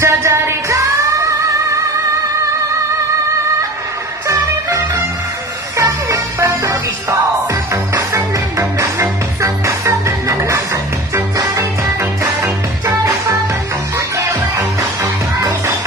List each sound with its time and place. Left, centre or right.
0.0 s music: right
4.3 s music: right